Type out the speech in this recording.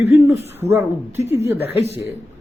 বিভিন্ন সূরার উদ্ধৃতি দিয়ে দেখাইছে।